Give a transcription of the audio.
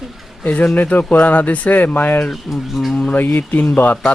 এই জন্যই তো কোরআন হাদিসে মায়ের তিনবার তার।